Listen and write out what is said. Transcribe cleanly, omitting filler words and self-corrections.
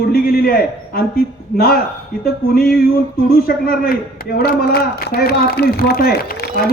जोडली गेलेली आहे आणि ती नाळ इथं कोणीही येऊन तोडू शकणार नाही, एवढा मला साहेब आत्मविश्वास आहे. आणि